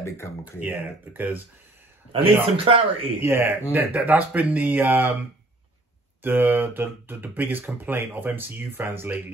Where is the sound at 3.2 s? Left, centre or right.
Right.